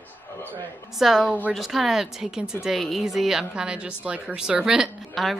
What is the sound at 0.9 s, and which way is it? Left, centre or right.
Speech, centre.